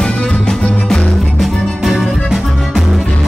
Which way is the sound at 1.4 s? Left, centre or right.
Centre.